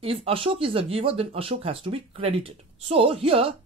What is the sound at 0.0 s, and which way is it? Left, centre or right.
Speech, right.